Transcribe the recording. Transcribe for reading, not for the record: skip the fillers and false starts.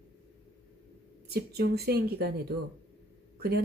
집중 수행 기간에도 그녀는.